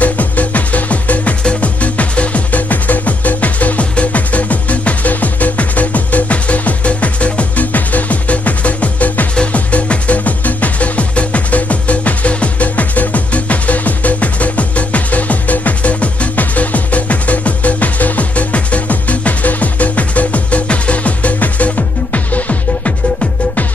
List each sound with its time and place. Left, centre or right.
0.0 s music: left